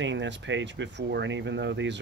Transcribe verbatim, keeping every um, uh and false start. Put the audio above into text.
Seen this page before, and even though these